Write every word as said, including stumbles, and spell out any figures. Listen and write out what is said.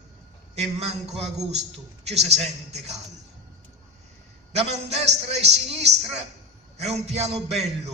E manco agosto ci si sente caldo. Da man destra e sinistra è un piano bello.